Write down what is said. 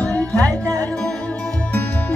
바다로.